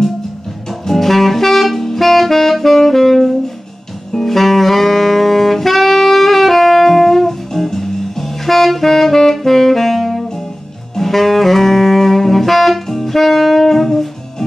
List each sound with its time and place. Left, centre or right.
0.7 s saxophone: centre